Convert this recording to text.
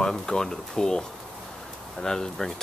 I'm going to the pool, and I didn't bring a